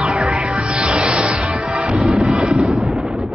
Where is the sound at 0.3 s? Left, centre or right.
Centre.